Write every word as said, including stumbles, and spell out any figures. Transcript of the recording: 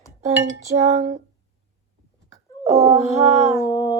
Ben Can. Oha.